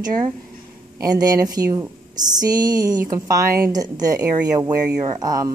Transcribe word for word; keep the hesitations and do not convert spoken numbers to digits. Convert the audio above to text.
And then if you see, you can find the area where your um,